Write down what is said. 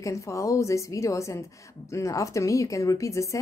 You can follow these videos and after me you can repeat the same.